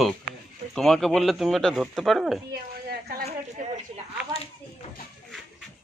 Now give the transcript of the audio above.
তোমাকে বললে তুমি এটা ধরতে পারবে? দিয়ে ওই চালা ঘরে ঢুকে পড়েছিল আবার সেই।